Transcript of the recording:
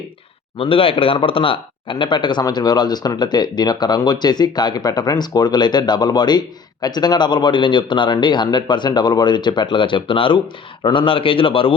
ముందుగా ఇక్కడ కనపడుతున్న కన్నెపెట్టకు సంబంధించిన వివరాలు చూసుకున్నట్లయితే దీని యొక్క రంగు వచ్చేసి కాకిపెట్ట ఫ్రెండ్స్. కోడిపిల్ల అయితే డబల్ బాడీ, ఖచ్చితంగా డబల్ బాడీలు అని చెప్తున్నారండి. 100% డబల్ బాడీ వచ్చే పెట్టలుగా చెప్తున్నారు. 2.5 కేజీల బరువు.